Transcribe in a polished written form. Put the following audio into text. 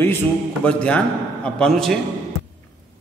જોઈશું, ખૂબ જ ધ્યાન આપવાનું છે.